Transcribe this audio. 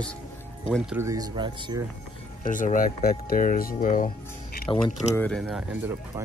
Went through these racks here. There's a rack back there as well. I went through it and I ended up finding.